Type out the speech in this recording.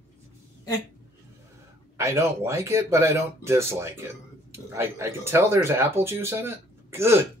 I don't like it, but I don't dislike it. I can tell there's apple juice in it. Good.